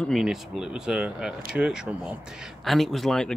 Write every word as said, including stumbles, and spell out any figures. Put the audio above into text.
Municipal, it was a, a church-run one, and it was like the